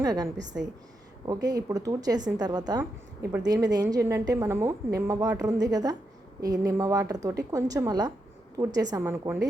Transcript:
కనిపిస్తాయి. ఓకే, ఇప్పుడు తూడ్చేసిన తర్వాత ఇప్పుడు దీని మీద ఏం చేయండి అంటే మనము నిమ్మ వాటర్ ఉంది కదా, ఈ నిమ్మ వాటర్ తోటి కొంచెం అలా తూడ్చేసామనుకోండి.